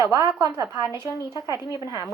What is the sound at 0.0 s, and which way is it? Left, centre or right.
Speech, right.